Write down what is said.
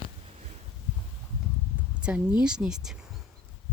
Ця ніжність.